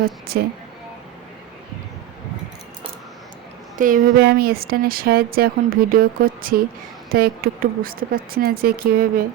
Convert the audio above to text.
হচ্ছে। তো এইভাবে আমি স্ট্যান্ডের সাহায্যে এখন ভিডিও করছি, তাই একটু একটু বুঝতে পারছি না যে কীভাবে।